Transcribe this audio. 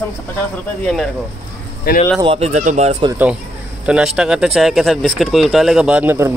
हमसे 50 रुपये दिए मेरे को, मैंने बोला वापस देता हूँ, बाहर इसको देता हूँ। तो नाश्ता करते चाय के साथ बिस्किट कोई उठा लेगा बाद में, फिर।